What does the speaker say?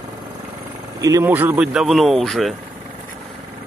Или, может быть, давно уже.